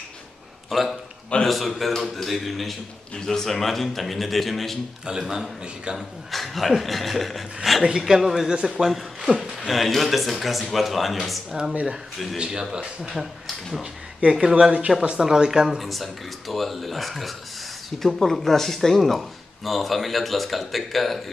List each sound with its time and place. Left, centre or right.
0.7 s a man's voice: centre
5.0 s a woman's voice: centre
5.9 s a woman's voice: centre
11.7 s speech: right
13.1 s speech: centre
14.3 s a woman's voice: centre
15.8 s speech: centre